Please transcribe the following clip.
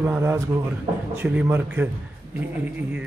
Razgovor Ćilimarke i